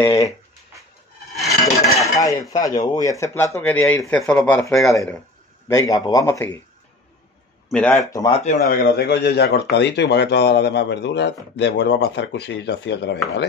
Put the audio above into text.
De trabajar y ensayo. Uy, ese plato quería irse solo para el fregadero. Venga, pues vamos a seguir. Mirad, el tomate, una vez que lo tengo yo ya cortadito, igual que todas las demás verduras, le vuelvo a pasar cuchillito así otra vez, ¿vale?